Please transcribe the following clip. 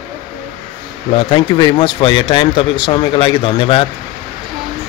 ल, thank you very much for your time. तपाईँको समयको लागि धन्यवाद।